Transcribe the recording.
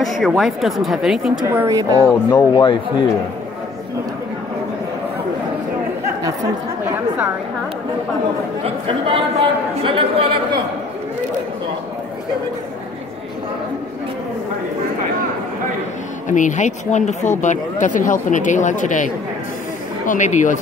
Your wife doesn't have anything to worry about. Oh, no wife here. Now, some, Wait, I'm sorry, huh? Everybody back. Let's go, let's go. I mean, height's wonderful, but doesn't help in a day like today. Well, maybe yours.